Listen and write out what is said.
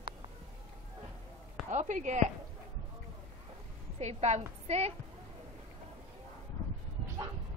Up you get. Say bouncy.